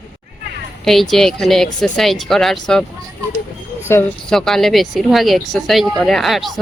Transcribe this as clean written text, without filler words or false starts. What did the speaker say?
এই যে এখানে এক্সারসাইজ করার সব সকালে বেশিরভাগ এক্সারসাইজ করে। আর।